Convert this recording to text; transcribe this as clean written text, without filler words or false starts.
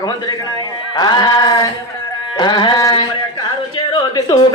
భగవంతుడికి నాయన. ఆహా. ఆహా. మరి కారు చేరు దిద్దు.